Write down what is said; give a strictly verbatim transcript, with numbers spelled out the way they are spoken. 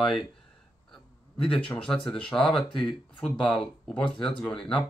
Vidjet ćemo šta će se dešavati. Fudbal u Bosni i Hercegovini.